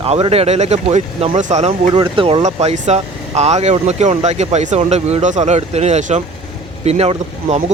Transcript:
അവരുടെ ഇടയിലൊക്കെ പോയി നമ്മൾ സ്ഥലം വീടും എടുത്ത് ഉള്ള പൈസ ആകെ എവിടെ നിന്നൊക്കെ ഉണ്ടാക്കിയ പൈസ കൊണ്ട് വീടോ സ്ഥലമോ എടുത്തതിന് ശേഷം പിന്നെ അവിടുന്ന് നമുക്ക്.